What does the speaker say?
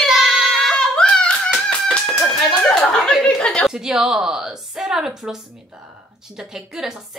잘 만들었다. 드디어 세라를 불렀습니다. 진짜 댓글에서.